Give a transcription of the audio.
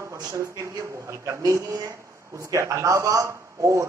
Questions के लिए वो हल करनी ही है। उसके अलावा और।